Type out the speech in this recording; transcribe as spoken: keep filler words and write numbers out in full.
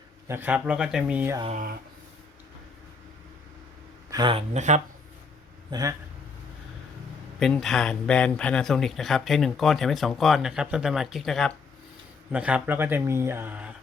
นะครับ แล้วก็จะมีอ่า ถ่านนะครับ นะฮะ เป็นถ่านแบรนด์ Panasonic นะครับ ใช้ หนึ่ง ก้อนแถมเป็นสองก้อนนะครับท่านสมาชิกนะครับ นะครับ แล้วก็จะมีอ่า